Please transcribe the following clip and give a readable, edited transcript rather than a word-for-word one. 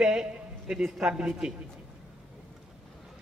Paix et de stabilité.